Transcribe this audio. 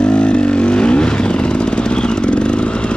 (no speech)